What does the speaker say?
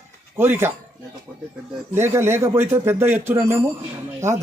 కోరిక. లేకపోతే పెద్ద ఎత్తున మేము.